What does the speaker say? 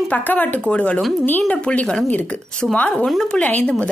பக்கவாட்டு கோடுகளும் நீண்ட புள்ளிகளும் இருக்கு. சுமார் 1.5 முதல்